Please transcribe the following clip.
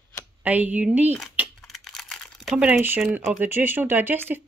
A unique combination of the traditional digestive